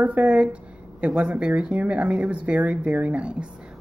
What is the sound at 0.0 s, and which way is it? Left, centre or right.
Speech, right.